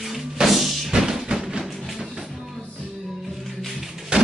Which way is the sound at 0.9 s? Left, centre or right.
Centre.